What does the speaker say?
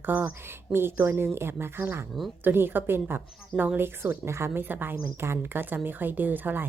ก็มีอีกตัวหนึ่งแอบมาข้างหลัง ตัวนี้ก็เป็นแบบน้องเล็กสุดนะคะ ไม่สบายเหมือนกัน ก็จะไม่ค่อยดื้อเท่าไหร่